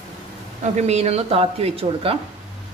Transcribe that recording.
നമുക്ക് മീനൊന്ന് താത്തി വെച്ച് കൊടുക്കാം.